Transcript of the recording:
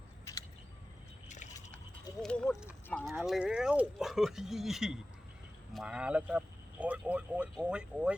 โอ้ยมาแล้วโอ้ย มาแล้วครับ โอ้ยโอ้ยโอ้ยโอ้ยโอ้ย